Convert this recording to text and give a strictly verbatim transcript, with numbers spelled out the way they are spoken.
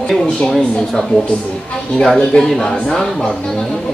Yung uso ngayon yung sa photo booth, nilalagyan nila ng magnet.